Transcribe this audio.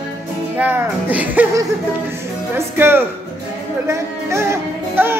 Now, let's go.